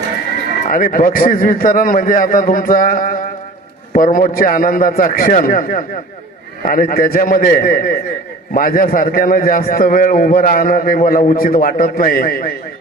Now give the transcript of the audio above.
आणि बक्षीस वितरण म्हणजे आता तुमचा परमोच्च आनंदाचा क्षण आणि त्याच्यामध्ये माझ्यासारख्यानं जास्त वेळ उभं राहणं काही मला उचित वाटत नाही.